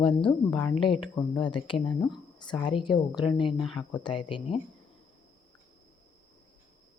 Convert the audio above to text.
ಒಂದು ಬಾಣಲೆ ಇಟ್ಕೊಂಡು ಅದಕ್ಕೆ ನಾನು ಸಾರಿಗೆ ಒಗ್ಗರಣೆಯನ್ನು ಹಾಕೋತಾ ಇದ್ದೀನಿ.